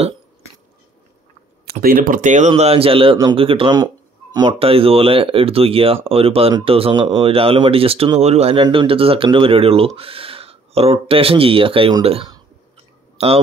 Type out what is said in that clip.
അപ്പോൾ ഇതിന്റെ പ്രത്യേകത എന്താണെന്ന് വെച്ചാൽ നമുക്ക് കിട്ടണ മുട്ട ഇതുപോലെ എടുത്തു വയ്ക്കുക. ഒരു 18 ദിവസം രാവിലെ വണ്ടി ജസ്റ്റ് ഒന്ന് ഒരു 2 മിനിറ്റത്തെ സെക്കൻഡ് പരിപാടിയുള്ളൂ. റൊട്ടേഷൻ ചെയ്യുക കൈ കൊണ്ട്. ആ.